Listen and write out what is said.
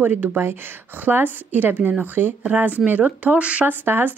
Дубай. Хулас, ира бинен, охи, размеро то 60-та ҳаст.